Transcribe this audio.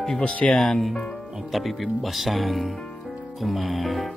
Kopivosian om tabi pibabasan kumaa